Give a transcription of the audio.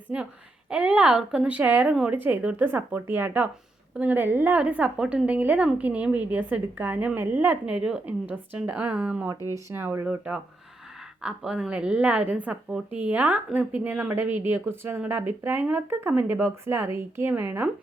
എല്ലാവർക്കും ഒന്ന് ഷെയറും കൂടി ചെയ്ത് കൊടുത്ത് സപ്പോർട്ട് ചെയ്യാം കേട്ടോ. അപ്പോൾ നിങ്ങളുടെ എല്ലാവരും സപ്പോർട്ട് ഉണ്ടെങ്കിലേ നമുക്കിനിയും വീഡിയോസ് എടുക്കാനും എല്ലാത്തിനും ഒരു ഇൻട്രസ്റ്റ് ഉണ്ട്, മോട്ടിവേഷൻ ആവുള്ളൂ കേട്ടോ. അപ്പോൾ നിങ്ങളെല്ലാവരും സപ്പോർട്ട് ചെയ്യുക. പിന്നെ നമ്മുടെ വീഡിയോയെക്കുറിച്ചുള്ള നിങ്ങളുടെ അഭിപ്രായങ്ങളൊക്കെ കമൻറ്റ് ബോക്സിൽ അറിയിക്കുകയും വേണം.